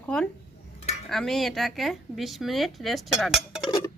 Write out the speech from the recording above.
এখন আমি এটাকে 20 মিনিট রেস্ট রাখবো।